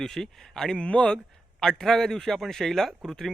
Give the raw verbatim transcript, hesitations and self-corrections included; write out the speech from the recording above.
दिवशी आणि मग अठराव्या दिवशी आपण शेळीला कृत्रिम.